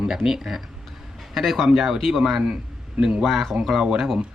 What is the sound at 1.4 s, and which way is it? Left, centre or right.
Speech, centre.